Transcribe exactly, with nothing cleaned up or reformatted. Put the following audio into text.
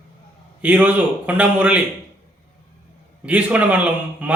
ఈరోజు కొండ మురళి గీసుకొండ మండలం.